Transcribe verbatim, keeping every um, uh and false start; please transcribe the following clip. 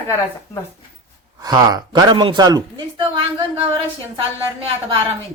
करायचा बस. हा, करा मग चालू. नुसतं वांगण गावाला शेंग चालणार नाही आता बारा महिने.